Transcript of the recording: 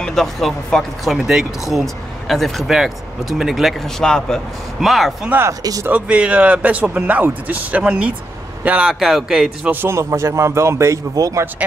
Moment dacht ik gewoon van fuck it, ik gooi mijn deken op de grond. En het heeft gewerkt, want toen ben ik lekker gaan slapen. Maar vandaag is het ook weer best wel benauwd. Het is zeg maar niet... Ja, nou kijk, oké, het is wel zonnig, maar zeg maar wel een beetje bewolkt. Maar het is